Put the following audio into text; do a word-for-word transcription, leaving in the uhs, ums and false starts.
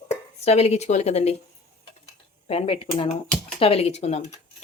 Stove వెలిగించుకోవాలి కదండి. Pan పెట్టుకున్నాను, stove వెలిగించుకుందాం.